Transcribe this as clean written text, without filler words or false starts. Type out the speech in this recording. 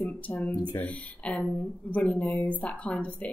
Symptoms, runny nose, that kind of thing.